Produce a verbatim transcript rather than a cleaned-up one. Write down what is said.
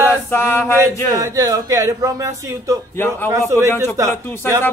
Sahaja. Sahaja. Okey, ada promosi untuk yang awak pegang coklat tu saiz.